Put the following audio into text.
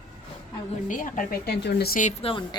అవిగోండి అక్కడ పెట్టాను చూడండి, సేఫ్గా ఉంటాయి.